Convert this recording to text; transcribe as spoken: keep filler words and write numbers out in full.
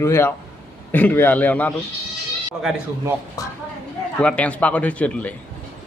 এইটোহে আৰু এইটো ইয়ালৈ অনাটো লগাই দিছোঁ নখ, পূৰা ট্ৰেন্সফাৰ কৰি থৈছোঁ এইটোলৈ।